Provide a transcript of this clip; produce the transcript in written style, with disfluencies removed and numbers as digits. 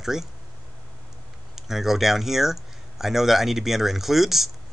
I'm going to go down here. I know that I need to be under includes.